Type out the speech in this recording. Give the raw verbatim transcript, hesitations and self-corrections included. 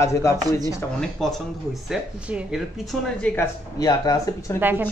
যেহেতু আপুর এই জিনিসটা অনেক পছন্দ হইছে, এর পিছনের যে কাজ ইয়াটা আছে, পিছনে দেখেন।